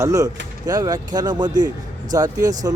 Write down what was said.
झालं. त्या व्याख्यानामध्ये जातीय.